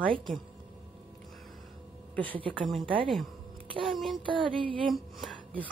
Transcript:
Лайки. Пишите комментарии. Комментарии.